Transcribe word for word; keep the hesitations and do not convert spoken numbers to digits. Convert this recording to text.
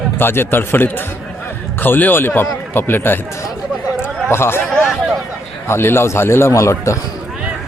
ताजे तडफडीत खवलेवाले पाप पापलेट आहेत. पहा, हा लिलाव झालेला आहे मला वाटतं.